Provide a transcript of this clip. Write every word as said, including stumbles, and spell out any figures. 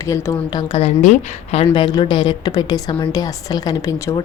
వెళ్తూ ఉంటాం కదండి, హ్యాండ్ బ్యాగ్లో డైరెక్ట్ పెట్టేసామంటే అస్సలు కనిపించవు.